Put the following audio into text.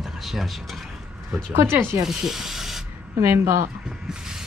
だから CRC やったから。こっちは。こっちは CRC。メンバー。